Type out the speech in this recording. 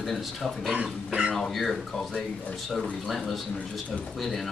Been as tough a game as we've been in all year because they are so relentless and there's just no quit in